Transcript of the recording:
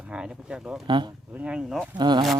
หายแล้วบ่จักดอก ฮะ เออ ยังอยู่เนาะ เออ เอา